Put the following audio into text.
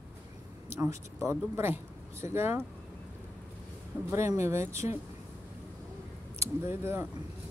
Още по-добре. Сега време вече да.